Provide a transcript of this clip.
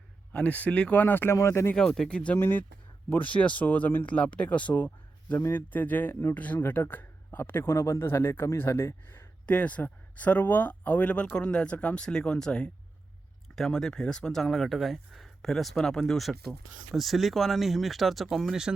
आणि सिलिकॉन असल्यामुळे त्यांनी काय होते की जमिनीत बुरशी असो, जमिनीत लापटेक असो, जमिनीत ते जे न्यूट्रिशन घटक अपटेक होणं बंद झाले, कमी झाले, ते सर्व अवेलेबल करून द्यायचं काम सिलिकॉनचं आहे. त्यामध्ये फेरस पण चांगला घटक आहे, फेरस पण आपण देऊ शकतो. पण सिलिकॉन आणि ह्युमिक स्टारचं कॉम्बिनेशन.